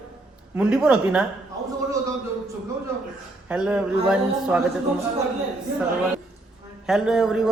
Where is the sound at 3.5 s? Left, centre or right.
Centre.